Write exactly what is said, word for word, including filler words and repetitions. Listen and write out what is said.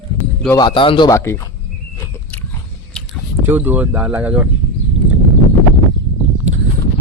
જો વાતાવરણ જો બાકી કેવું જોરદાર લાગે જો.